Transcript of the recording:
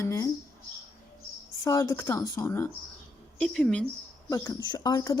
Sardıktan sonra ipimin bakın şu arkada.